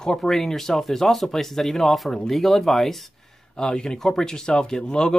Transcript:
Incorporating yourself. There's also places that even offer legal advice. You can incorporate yourself, get logo